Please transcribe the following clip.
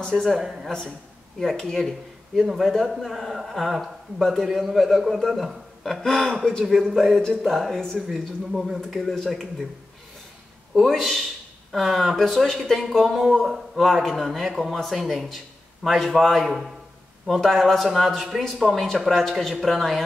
Francesa é assim, e aqui e ali. E não vai dar, a bateria não vai dar conta não. O Divino vai editar esse vídeo no momento que ele achar que deu. Pessoas que têm como Lagna, né, como ascendente, mais Vayu, vão estar relacionados principalmente a práticas de pranayama.